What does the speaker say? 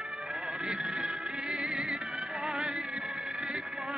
For if you did, why you take my